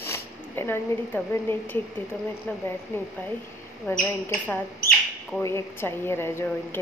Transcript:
And आज मेरी तबीयत नहीं ठीक थी तो मैं इतना बैठ नहीं पाई, वरना इनके साथ कोई एक चाहिए रहे जो इनके।